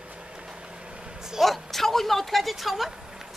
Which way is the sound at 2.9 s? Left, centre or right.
Centre.